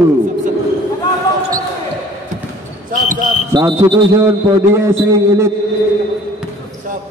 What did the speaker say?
Substitution for DSA Elite.